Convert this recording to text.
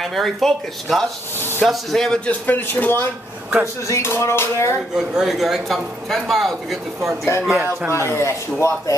Primary focus, Gus. Gus is having just finishing one. Chris is eating one over there. Very good, very good. I come 10 miles to get this corned beef. 10 miles, my ass. You walked the